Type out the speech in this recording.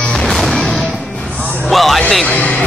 Well, I think